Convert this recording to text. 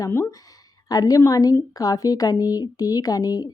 Early morning coffee కానీ tea కానీ.